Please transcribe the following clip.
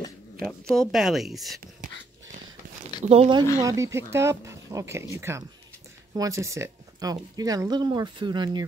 Got full bellies. Lola, you want to be picked up? Okay, you come. Who wants to sit? Oh, you got a little more food on your